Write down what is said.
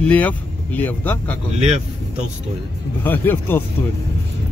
Лев, да? Как он? Лев Толстой. Да, Лев Толстой.